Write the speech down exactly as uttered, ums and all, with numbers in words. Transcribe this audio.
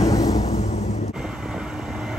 (no speech)